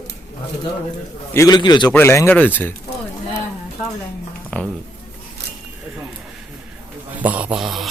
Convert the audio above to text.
এগুলো কি রয়েছে? ওপরে লেহেঙ্গা রয়েছে? হ্যাঁ, সব লেহেঙ্গা। বাবা।